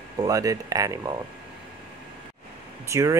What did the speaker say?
Blooded animal. During